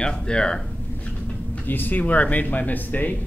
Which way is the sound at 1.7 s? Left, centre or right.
Left.